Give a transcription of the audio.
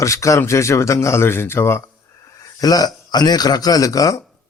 పరిష్కారం చేసే విధంగా ఆలోచించావా? ఇలా అనేక రకాలుగా.